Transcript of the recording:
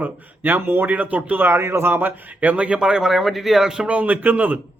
ഞാൻ മോഡിയുടെ തൊട്ട് താഴെയുള്ള സാമാൻ എന്നൊക്കെ പറയാൻ വേണ്ടിയിട്ട് ഇലക്ഷൻ ഇവിടെ നിൽക്കുന്നത്.